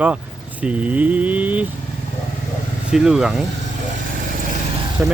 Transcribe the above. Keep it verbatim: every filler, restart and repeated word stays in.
ก็สี สีเหลือง